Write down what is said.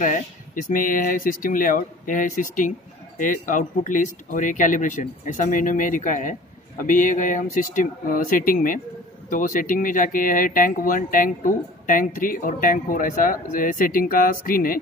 है। इसमें ये है सिस्टम लेआउट, ये है सिस्टिंग, ये आउटपुट लिस्ट और ये कैलिब्रेशन, ऐसा मेनू में दिखा है। अभी ये गए हम सिस्टम सेटिंग में, तो सेटिंग में जाके ये है tank 1, tank 2, tank 3 और टैंक 4, ऐसा सेटिंग का स्क्रीन है।